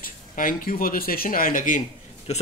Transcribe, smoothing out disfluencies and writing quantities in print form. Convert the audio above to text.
Thank you for the session, and again, जो